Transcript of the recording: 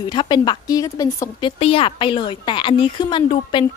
รือถ้าเป็น baggy ก็จะเป็นทรงเตี้ยๆไปเลย แต่อันนี้คือมันดูเป็น